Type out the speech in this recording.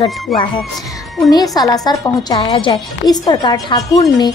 प्रकट हुआ है, उन्हें सालासर पहुंचाया जाए। इस प्रकार ठाकुर ने।